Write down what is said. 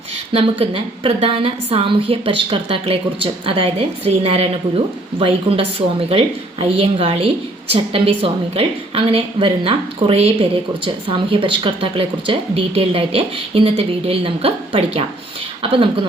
നമുക്കിന്ന് പ്രധാന സാമൂഹ്യ പരിഷ്കർത്താക്കളെക്കുറിച്ച്, അതായത് ശ്രീനാരായണ ഗുരു, വൈകുണ്ഠസ്വാമികൾ, അയ്യങ്കാളി, ചട്ടമ്പി സ്വാമികൾ, അങ്ങനെ വരുന്ന കുറേ പേരെക്കുറിച്ച്, സാമൂഹ്യ പരിഷ്കർത്താക്കളെക്കുറിച്ച് ഡീറ്റെയിൽഡായിട്ട് ഇന്നത്തെ വീഡിയോയിൽ നമുക്ക് പഠിക്കാം. അപ്പോൾ നമുക്ക്